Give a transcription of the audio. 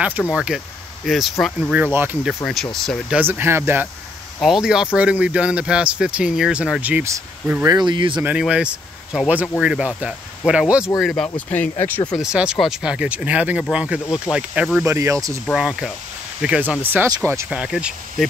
Aftermarket is front and rear locking differentials, so it doesn't have that. All the off-roading we've done in the past 15 years in our Jeeps, we rarely use them anyways, so I wasn't worried about that. What I was worried about was paying extra for the Sasquatch package and having a Bronco that looked like everybody else's Bronco. Because on the Sasquatch package, they